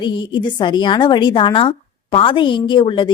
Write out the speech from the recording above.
இது சரியான வழிதானா? பாதை எங்கே உள்ளது?